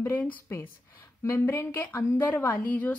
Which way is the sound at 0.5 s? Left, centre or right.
Left.